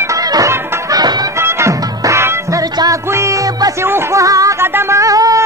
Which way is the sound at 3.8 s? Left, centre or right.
Right.